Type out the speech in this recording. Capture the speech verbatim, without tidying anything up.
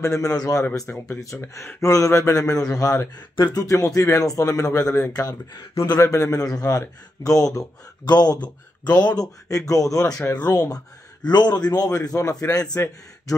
Nemmeno giocare queste competizioni, non lo dovrebbe nemmeno giocare per tutti i motivi che non sto nemmeno qui ad elencarvi, non dovrebbe nemmeno giocare. Godo, godo, godo e godo. Ora c'è Roma, loro di nuovo il ritorno a Firenze.